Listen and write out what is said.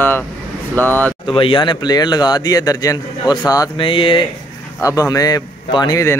सलाद। तो भैया ने प्लेट लगा दी है दर्जन, और साथ में ये अब हमें पानी भी देने।